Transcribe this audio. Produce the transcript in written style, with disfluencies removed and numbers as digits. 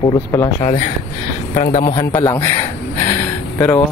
Puros pa lang siya. Parang damuhan pa lang. Pero